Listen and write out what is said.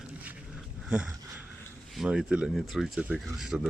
No i tyle, nie trójcie tego środowiska.